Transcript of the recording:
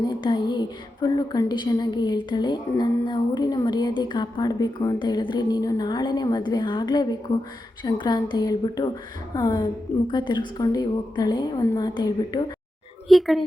ತಾಯಿ ಫುಲ್ಲು ಕಂಡೀಷನಾಗಿ ಹೇಳ್ತಾಳೆ, ನನ್ನ ಊರಿನ ಮರ್ಯಾದೆ ಕಾಪಾಡಬೇಕು ಅಂತ ಹೇಳಿದ್ರೆ ನೀನು ನಾಳೆನೇ ಮದುವೆ ಆಗಲೇಬೇಕು ಶಂಕರ ಅಂತ ಹೇಳ್ಬಿಟ್ಟು ಮುಖ ತಿರುಗಿಸ್ಕೊಂಡು ಹೋಗ್ತಾಳೆ ಒಂದು ಮಾತು ಹೇಳ್ಬಿಟ್ಟು. ಈ ಕಡೆ.